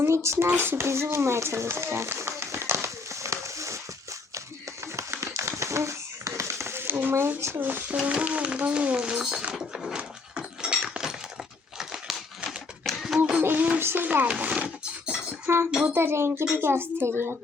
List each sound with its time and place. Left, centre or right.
0.0 s speech: right
4.4 s a sound: right
7.1 s speech: right
8.1 s speech: right
9.6 s a sound: centre
10.0 s dog: centre
10.8 s a sound: centre
12.5 s typewriter: centre
13.4 s music: right
13.8 s dishes: right; by 15.2 s centre
15.5 s a child's voice: right